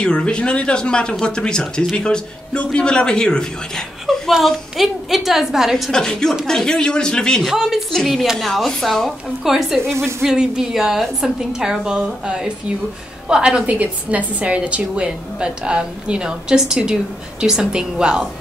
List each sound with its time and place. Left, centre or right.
0.0 s speech: centre
4.3 s a woman's voice: centre
5.9 s speech: centre
7.4 s a woman's voice: centre
9.8 s a sound: right
10.2 s a woman's voice: centre
13.7 s a woman's voice: right